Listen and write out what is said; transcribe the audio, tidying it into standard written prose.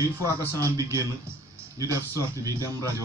Une fois que sound bi génn, ñu def sortie bi, dem rajo.